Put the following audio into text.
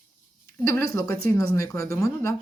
Дивлюсь, локаційно зникла. Думаю, ну да.